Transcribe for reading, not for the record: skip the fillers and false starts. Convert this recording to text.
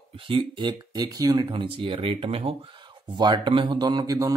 ही एक ही यूनिट होनी चाहिए, रेट में हो, वाट में हो, दोनों की दोनों।